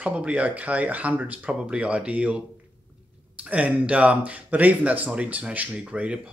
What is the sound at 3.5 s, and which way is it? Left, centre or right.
Speech, right.